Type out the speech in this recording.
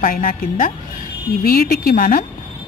పైన కింద. వీటికి మనం